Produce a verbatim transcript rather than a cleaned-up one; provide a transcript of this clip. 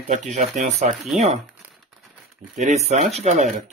Aqui já tem um saquinho, ó. Interessante, galera.